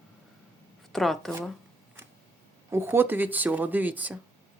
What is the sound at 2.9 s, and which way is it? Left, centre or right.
Speech, right.